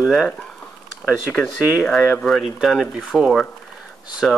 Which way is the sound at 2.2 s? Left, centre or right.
Centre.